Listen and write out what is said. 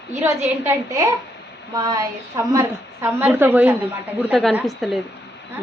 ఈరోజు ఏంటంటే మా సమ్మర్ బుడత పోయింది, బుడత కనిపిస్తలేదు.